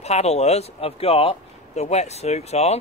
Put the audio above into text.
Paddlers have got the wetsuits on.